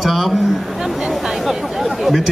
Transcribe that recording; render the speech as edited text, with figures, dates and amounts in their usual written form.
Haben. Mit